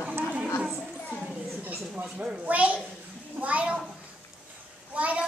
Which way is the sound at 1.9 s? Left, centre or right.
Centre.